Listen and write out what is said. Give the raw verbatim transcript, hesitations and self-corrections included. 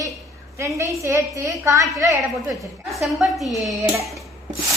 ரெண்டையும் சேர்த்து கால் கிலோ எடை போட்டு வச்சுருக்கேன். செம்பருத்தி இலை.